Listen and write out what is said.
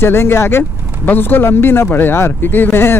चलेंगे आगे, बस उसको लंबी ना पड़े यार, क्योंकि मैं